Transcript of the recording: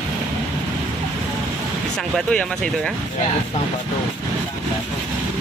Pisang batu ya Mas itu ya? Ya, pisang batu. Pisang batu.